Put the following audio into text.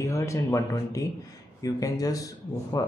Hertz and 120. You can just go for